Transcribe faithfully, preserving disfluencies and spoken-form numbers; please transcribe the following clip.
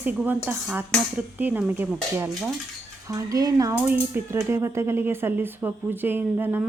ಸಿಗುವಂತಹ ಆತ್ಮತೃಪ್ತಿ ನಮಗೆ ಮುಖ್ಯ ಅಲ್ವಾ? ಹಾಗೆಯೇ ನಾವು ಈ ಪಿತೃದೇವತೆಗಳಿಗೆ ಸಲ್ಲಿಸುವ ಪೂಜೆಯಿಂದ ನಮ್ಮ.